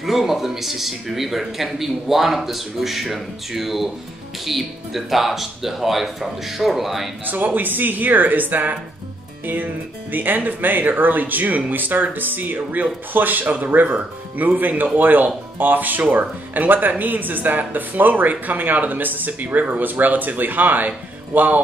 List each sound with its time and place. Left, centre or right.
0.0 s speech: centre
7.4 s speech: right
10.1 s speech: right